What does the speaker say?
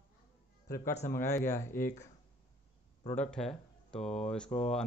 फ्लिपकार्ट से मंगाया गया एक प्रोडक्ट है, तो इसको।